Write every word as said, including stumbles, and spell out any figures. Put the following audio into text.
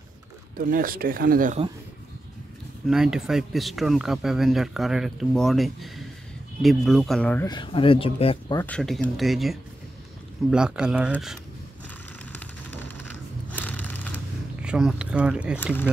তো নেক্সট এখানে দেখো ninety five Piston Cup Avenger কারের একটি body, deep blue কালারের, আর এর যে ব্যাক পার্ট সেটি কিন্তু এই যে ব্ল্যাক কালারের, চমৎকার একটি।